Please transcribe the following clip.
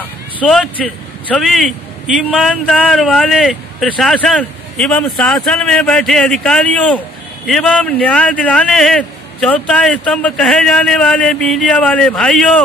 स्वच्छ छवि, ईमानदार वाले प्रशासन एवं शासन में बैठे अधिकारियों एवं न्याय दिलाने हेतु चौथा स्तंभ कहे जाने वाले मीडिया वाले भाइयों।